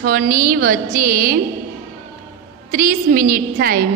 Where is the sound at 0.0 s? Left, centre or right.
Right.